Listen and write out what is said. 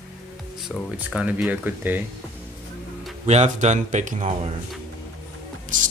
So it's gonna be a good day. We have done packing our.